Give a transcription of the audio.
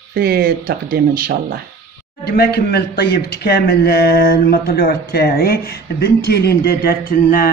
في التقديم ان شاء الله. بعد ما كملت طيبت كامل المطلوع تاعي، بنتي ليندا دارت لنا.